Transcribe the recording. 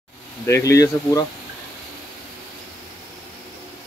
देख लीजिए इसे पूरा।